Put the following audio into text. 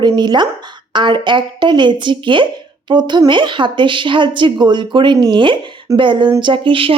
নিলাম। আর একটা লেচিকে প্রথমে হাতের সাহায্যে গোল করে নিয়ে বেলুন চাকির।